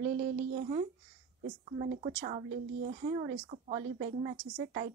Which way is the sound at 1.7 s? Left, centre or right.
Right.